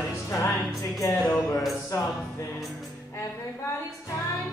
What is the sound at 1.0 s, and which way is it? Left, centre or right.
Music, left.